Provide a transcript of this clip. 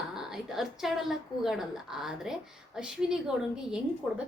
ಆಯ್ತು, ಅರ್ಚಾಡಲ್ಲ, ಕೂಗಾಡಲ್ಲ. ಆದರೆ ಅಶ್ವಿನಿ ಗೌಡನಿಗೆ ಹೆಂಗೆ ಕೊಡ್ಬೇಕು?